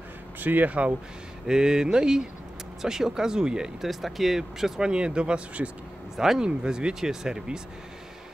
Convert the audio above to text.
Przyjechał. No i co się okazuje, i to jest takie przesłanie do Was wszystkich. Zanim wezwiecie serwis,